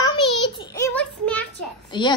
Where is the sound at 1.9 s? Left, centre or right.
Centre.